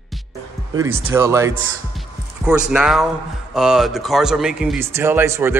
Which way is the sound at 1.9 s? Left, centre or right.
Centre.